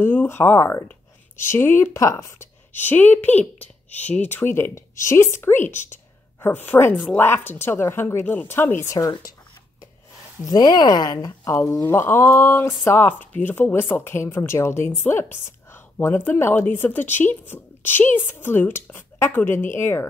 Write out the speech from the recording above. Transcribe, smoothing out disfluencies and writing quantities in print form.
Blew hard. She puffed. She peeped. She tweeted. She screeched. Her friends laughed until their hungry little tummies hurt. Then a long, soft, beautiful whistle came from Geraldine's lips. One of the melodies of the cheese flute echoed in the air.